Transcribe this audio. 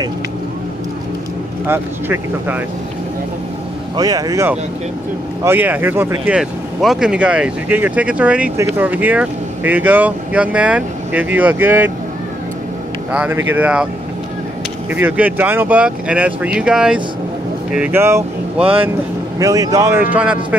It's tricky sometimes. Oh yeah, here you go. Oh yeah, here's one for the kids. Welcome, you guys. Did you get your tickets already? Tickets are over here. Here you go, young man. Give you a good, let me get it out. Give you a good dino buck. And as for you guys, here you go. $1 million. Try not to spend.